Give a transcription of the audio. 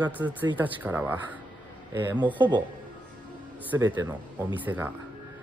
月1日からは、もうほぼ全てのお店が